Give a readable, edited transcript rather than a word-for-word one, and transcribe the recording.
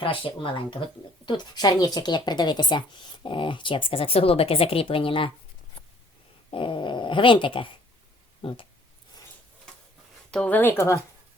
Краще у маленького. Тут шарнірчики, як придивитися, чи як сказати, суглобики закріплені на гвинтиках. От. То у великого.